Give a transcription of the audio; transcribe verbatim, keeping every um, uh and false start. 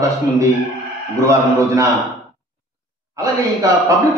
అవకాశం ఉంది గురువారం రోజున. అలాగే ఇంకా పబ్లిక్.